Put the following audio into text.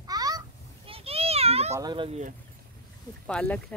पालक लगी है, पालक है।